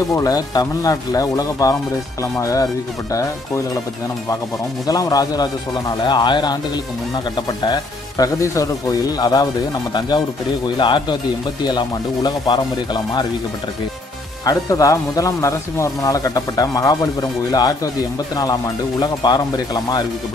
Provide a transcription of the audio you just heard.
போல் தமிழ்நாட்டில் உலக பாரம்பரிய ஸ்தலமாக அறிவிக்கப்பட்ட கோயில்களை பற்றி தான் நம்ம பார்க்க போகிறோம். முதலாம் ராஜராஜ சோழனால் 1000 ஆண்டுகளுக்கு முன்னே கட்டப்பட்ட பிரகதீஸ்வரர் கோயில், அதாவது நம்ம தஞ்சாவூர் பெரிய கோயில் 1987ஆம் ஆண்டு உலக பாரம்பரிய களமாக அறிவிக்கப்பட்டிருக்கு. அடுத்ததாக முதலாம் நரசிம்மவர்மனால் கட்டப்பட்ட மகாபலிபுரம் கோயில் 1984ஆம் ஆண்டு உலக பாரம்பரிய களமாக அறிவிக்கப்பட்டிருக்கு.